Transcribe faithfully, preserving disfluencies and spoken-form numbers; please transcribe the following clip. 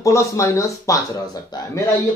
Plus minus पांच रह सकता है। मेरा ये।